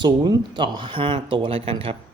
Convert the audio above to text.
0 ต่อ 5 ตัวแล้วกันครับ